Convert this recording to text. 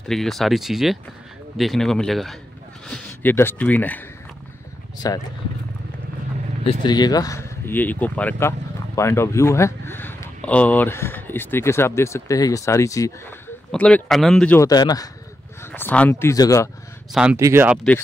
तरीके की सारी चीज़ें देखने को मिलेगा। ये डस्टबिन है शायद। इस तरीके का ये इको पार्क का point of view है। और इस तरीके से आप देख सकते हैं ये सारी चीज़, मतलब एक आनंद जो होता है ना, शांति जगह, शांति के आप देख।